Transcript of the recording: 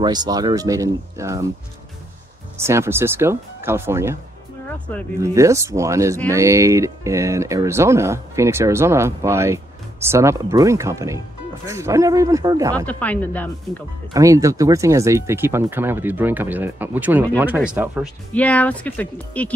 Rice Lager is made in San Francisco, California. Where else would it be made? This one is made in Arizona, Phoenix, Arizona, by Sunup Brewing Company. I never even heard that one. I'll have to find them and go. I mean, the weird thing is they keep on coming up with these brewing companies. Which one? You want to try the stout first? Yeah, let's get the icky.